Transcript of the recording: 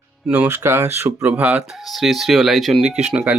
নমস্কার, সুপ্রভাত। শ্রী শ্রী ওলাইচণ্ডী কৃষ্ণকালী।